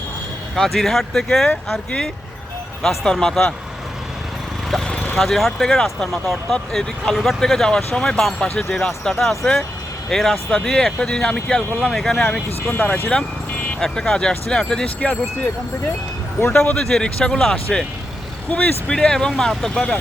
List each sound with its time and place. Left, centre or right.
0.5 s speech: centre
2.8 s speech: centre
4.7 s a sound: centre
5.1 s speech: centre
12.7 s speech: left
13.7 s speech: centre
16.5 s speech: centre